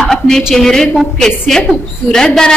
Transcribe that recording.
अपने चेहरे को कैसे खूबसूरत बना।